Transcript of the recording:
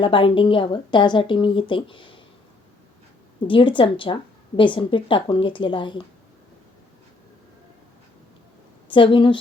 Binding यावं त्यासाठी मी इथे 1.5 चमचा बेसन पीठ टाकून घेतलेलं आहे. चवीनुसार.